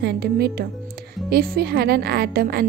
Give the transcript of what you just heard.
Centimeter. If we had an atom and